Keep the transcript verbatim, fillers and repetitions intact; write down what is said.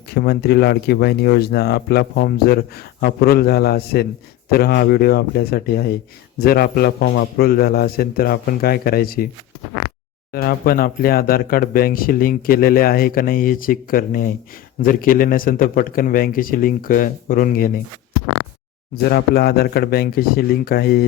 मुख्यमंत्री लाडकी बहीण योजना आपला फॉर्म जर अप्रूव्हल झाला असेल तर हा व्हिडिओ आपल्यासाठी आहे. जर आपला फॉर्म अप्रूव्हल झाला असेल तर आपण काय करायचे? तर आपण आपले आधार कार्ड बँकशी लिंक केलेले आहे का नाही हे चेक करणे आहे. जर केले नसेल तर पटकन बँकेशी लिंक करून घेणे. जर आपलं आधार कार्ड बँकेशी लिंक आहे.